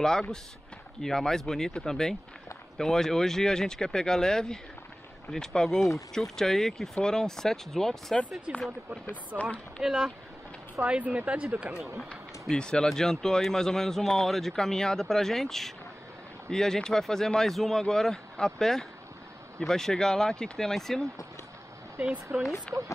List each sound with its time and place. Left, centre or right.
0.0 s speech: centre
9.3 s speech: right
9.8 s speech: centre
10.8 s speech: right
12.1 s speech: centre
22.0 s speech: right